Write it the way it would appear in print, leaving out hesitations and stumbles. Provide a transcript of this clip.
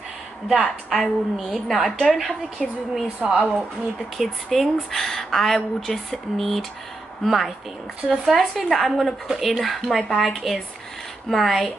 That I will need. Now I don't have the kids with me, so I won't need the kids' things. I will just need my things. So the first thing that I'm going to put in my bag is my